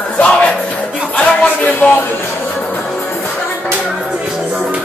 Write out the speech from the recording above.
Stop it! I don't want to be involved in this.